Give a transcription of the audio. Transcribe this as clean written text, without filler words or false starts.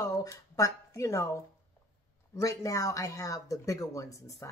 But you know, right now I have the bigger ones inside.